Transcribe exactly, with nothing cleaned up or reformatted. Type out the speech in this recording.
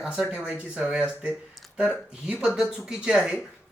असं ठेवायची सवय असते. तर ही पद्धत चुकीची आहे.